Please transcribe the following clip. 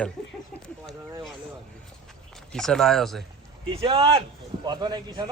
કિશન આવ્યો છે. કિશન, વાંધો નહીં કિશન.